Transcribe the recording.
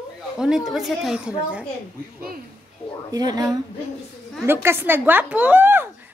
What's the title of that? You don't know? Lucas na Gwapo!